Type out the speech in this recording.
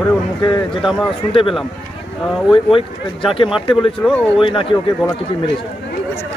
ওর মুখে যেটা আমরা শুনতে পেলাম, ওই যাকে মারতে বলেছিল ওই নাকি ওকে গলা টিপে মেরেছে।